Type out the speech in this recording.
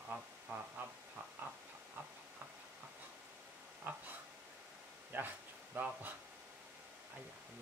아파 아파 아파 아파 아파 아파 아파. 야, 좀 나와봐. 아야.